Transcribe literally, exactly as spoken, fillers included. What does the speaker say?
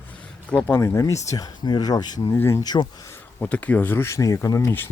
Клапани на місці, не ржавчини, ніде нічого. Отакий ось зручний, економічний.